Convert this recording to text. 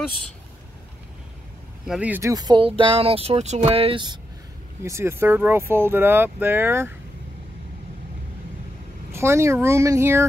Now these do fold down all sorts of ways. You can see the third row folded up there. Plenty of room in here.